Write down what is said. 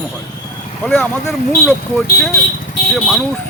হয়। ফলে আমাদের মূল লক্ষ্য হচ্ছে যে মানুষ।